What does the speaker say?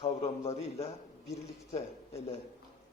Kavramlarıyla birlikte ele